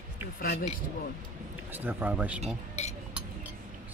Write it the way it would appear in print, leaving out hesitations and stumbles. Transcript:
Stir fry vegetable. Stir fry vegetable.